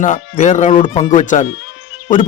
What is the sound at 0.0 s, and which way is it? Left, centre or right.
Speech, left.